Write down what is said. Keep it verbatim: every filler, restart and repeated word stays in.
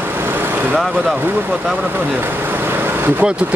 Tirar água da rua e botar água na torneira. Em quanto tempo?